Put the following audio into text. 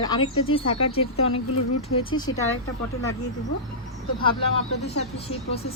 আরেকটা যে সাকার যেটাতে অনেকগুলো রুট হয়েছে সেটা আরেকটা পটে লাগিয়ে দেবো। তো ভাবলাম আপনাদের সাথে সেই প্রসেস।